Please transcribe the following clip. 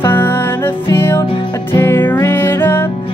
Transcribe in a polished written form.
Find a field, I tear it up.